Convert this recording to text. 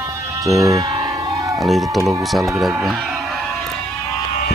Sé ali tolo gísal gídakbong.